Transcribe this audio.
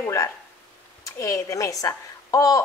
Regular de mesa o